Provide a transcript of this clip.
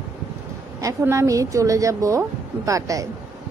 এখন আমি চলে যাব বাটায়।